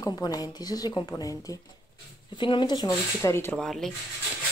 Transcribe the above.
Componenti, stessi componenti. E finalmente sono riuscita a ritrovarli.